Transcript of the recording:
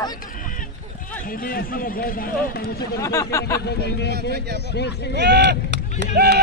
Khaimaya sabo goal dano, tabuk se jora goal kena goal daimaya ko, goal.